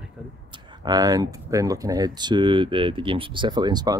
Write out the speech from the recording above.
And then looking ahead to the game specifically in Spartan.